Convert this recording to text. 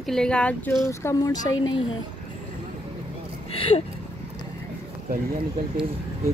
निकलेगा आज, जो उसका मूड सही नहीं है। कलियां निकल के।